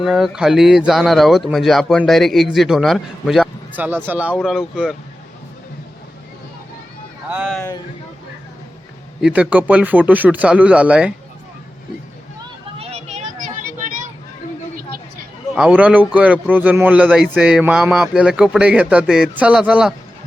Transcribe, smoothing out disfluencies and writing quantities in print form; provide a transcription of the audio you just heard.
खाली जाणार आहोत, म्हणजे आपण डायरेक्ट एक्झिट होणार. म्हणजे चला चला, आवरा लवकर. इथं कपल फोटोशूट चालू झालाय. आवरा लवकर, प्रोझोन मॉलला जायचंय. मामा आपल्याला कपडे घेतात ते. चला चला.